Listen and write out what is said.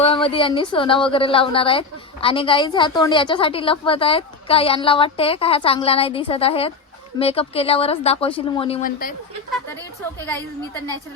मध्ये यांनी सोना वगैरे लावणार आहेत. आणि गाईज, ह्या तोंड याच्यासाठी लपवत आहेत का यांना वाटते का ह्या चांगल्या नाही दिसत आहेत, मेकअप केल्यावरच दाखवशील मोनी म्हणतायत. तर it's okay guys, मी तर नॅचरल.